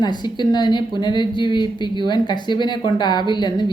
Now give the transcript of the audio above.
നശിക്കുന്നതിനെ പുനരുജ്ജീവിപ്പിക്കുവാൻ കശ്യപനെക്കൊണ്ടാവില്ലെന്ന്.